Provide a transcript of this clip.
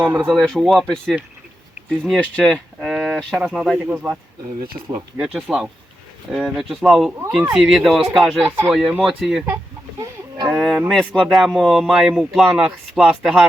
Номер залишу в описі. Пізніше, ще раз нагадайте, як вас звати. В'ячеслав. В'ячеслав. В'ячеслав в кінці відео скаже свої емоції. Ми складемо, маємо в планах скласти гарний.